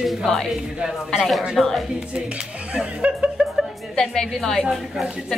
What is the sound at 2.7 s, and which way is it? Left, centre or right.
Speech, right.